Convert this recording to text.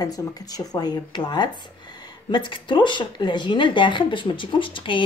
هانتوما كتشوفوها هي طلعات. ما تكثروش العجينة لداخل باش ما تجيكمش ثقيلة.